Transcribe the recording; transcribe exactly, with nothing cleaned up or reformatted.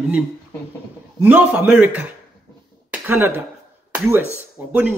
Nim North America, Canada, U S, wabɔ ne.